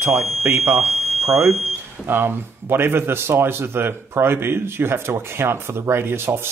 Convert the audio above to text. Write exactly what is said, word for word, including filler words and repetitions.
Type beeper probe. Um, whatever the size of the probe is, you have to account for the radius offset.